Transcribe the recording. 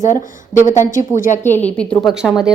जर देवतांची पूजा केली पितृपक्षामध्ये.